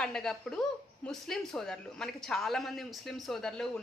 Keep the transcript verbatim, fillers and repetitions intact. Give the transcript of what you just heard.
పండగప్పుడు ముస్లిం సోదరులు, మనకి చాలామంది ముస్లిం సోదరులు.